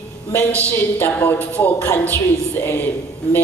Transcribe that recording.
Mentioned about four countries.